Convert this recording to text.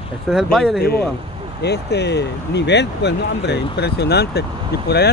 Este es el Valle de Jiboa. Este nivel, pues no, hombre, impresionante. Y por allá.